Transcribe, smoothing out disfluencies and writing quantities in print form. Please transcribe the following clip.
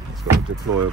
It's got a deployable.